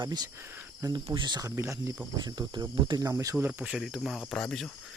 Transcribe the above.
Nandun po siya sa kabila, hindi pa po siya tutulog. Buti lang may solar po siya dito mga kaprabis. Oh.